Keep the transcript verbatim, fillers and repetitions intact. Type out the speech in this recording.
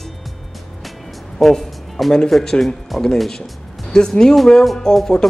of a manufacturing organization. This new wave of automation.